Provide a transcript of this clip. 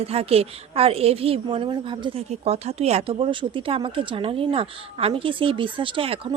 থাকে। আর এভি মনে মনে ভাবতে থাকে, কথা তুই এত বড় সত্যিটা আমাকে জানালি না, আমি কি সেই বিশ্বাসটা এখনও